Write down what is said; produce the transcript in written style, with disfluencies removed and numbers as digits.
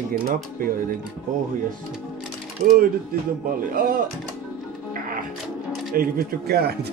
Nappi on jotenkin pohjassa. Oi, nyt niitä on paljon. Aa! Eikä pysty kääntämään.